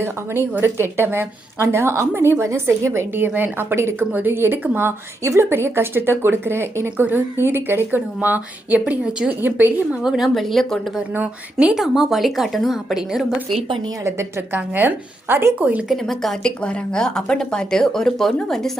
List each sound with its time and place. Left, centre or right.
0.6 s a woman's voice: right
3.2 s a woman's voice: right
8.8 s a woman's voice: centre
9.4 s a woman's voice: right
10.0 s a woman's voice: centre
14.0 s a woman's voice: right
14.5 s a woman's voice: right
15.9 s a woman's voice: centre